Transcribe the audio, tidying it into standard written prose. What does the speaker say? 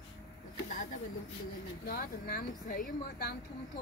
ដើរទៅវាលុបលឿនណា ដល់ដំណាំស្រីមើលតាមធំធំ។